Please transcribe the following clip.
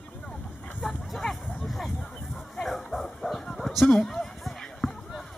C'est bon.